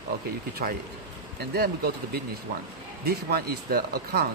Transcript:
Okay, you can try it. And then we go to the business one. This one is the account.